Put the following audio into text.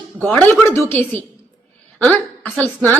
గోడలు కూడా దూకేసి, అసలు స్నానం.